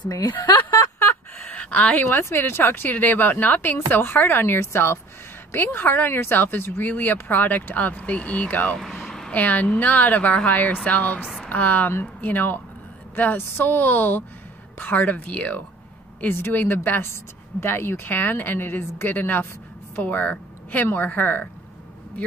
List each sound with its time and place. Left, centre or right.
0.6 s a sound: left
2.0 s speech: left
3.7 s speech: left
5.5 s speech: left
8.7 s vehicle: centre
9.3 s speech: left
16.3 s speech: left